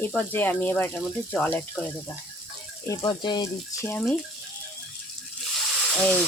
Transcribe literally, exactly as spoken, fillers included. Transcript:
এই পর্যায়ে আমি এবার এটার মধ্যে জল অ্যাড করে দেবো। এই পর্যায়ে দিচ্ছি আমি এই।